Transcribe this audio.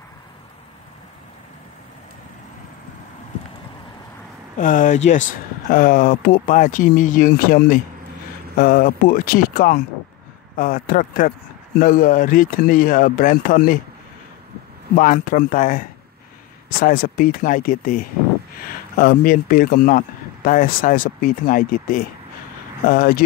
Yes ពួកប៉ាជីមីយើងខ្ញុំនេះពួកជិះកង់ truck នៅរាជធានី Brampton នេះបានត្រឹមតែ42ថ្ងៃទៀតទេ មានពេលកំណត់តែ42ថ្ងៃទៀតទេ។